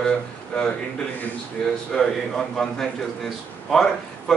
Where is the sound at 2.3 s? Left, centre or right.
Centre.